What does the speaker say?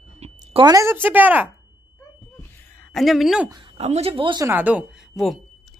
कौन है सबसे प्यारा? अच्छा मिन्नू, अब मुझे वो सुना दो, वो।